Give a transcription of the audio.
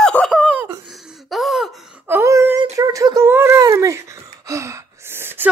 Oh, the intro took a lot out of me. So.